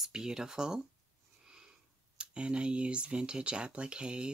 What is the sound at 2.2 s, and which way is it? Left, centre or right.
Speech, right.